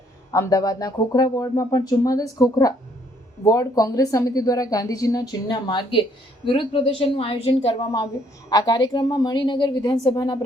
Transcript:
અમદાવાદના ખોખરા વોર્ડમાં પણ 44 ખોખરા વોર્ડ કોંગ્રેસ સમિતિ દ્વારા ગાંધીજીના ચિહ્ન માર્ગે વિરોધ પ્રદર્શનનું આયોજન કરવામાં આવ્યું. આ કાર્યક્રમમાં મણિનગર વિધાનસભાના